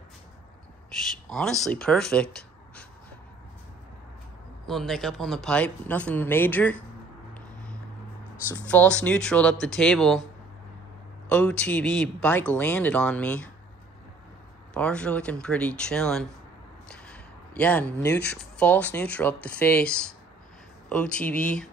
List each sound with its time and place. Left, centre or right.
0.9 s speech: centre
4.6 s speech: centre
8.6 s speech: centre
11.2 s speech: centre
14.7 s speech: centre
16.9 s a sound: centre
18.1 s speech: left
18.4 s speech: centre